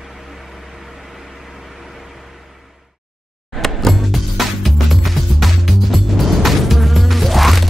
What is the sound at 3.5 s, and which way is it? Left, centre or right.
Music, centre.